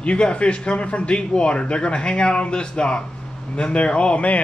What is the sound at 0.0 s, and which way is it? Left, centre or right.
Speech, left.